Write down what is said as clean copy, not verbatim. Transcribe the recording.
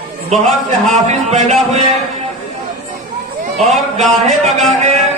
बहुत से हाफिज पैदा हुए और गाहे बगाहे।